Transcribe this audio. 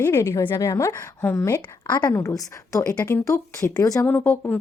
Ready হয়ে যাবে আমার হোমমেড আটা নুডলস। তো এটা কিন্তু খেতেও যেমন।